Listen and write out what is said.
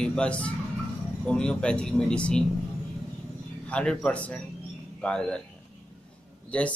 बस homeopathic medicine 100% कारगर है। जैसे।